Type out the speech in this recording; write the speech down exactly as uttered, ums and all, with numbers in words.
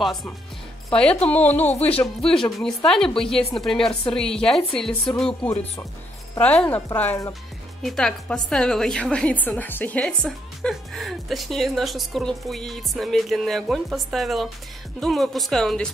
Опасно. Поэтому, ну, вы же, вы же не стали бы есть, например, сырые яйца или сырую курицу. Правильно? Правильно. Итак, поставила я вариться наши яйца. Точнее, нашу скорлупу яиц на медленный огонь поставила. Думаю, пускай он здесь